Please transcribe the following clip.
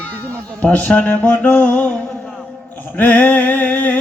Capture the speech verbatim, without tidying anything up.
পাষাণ মন রে।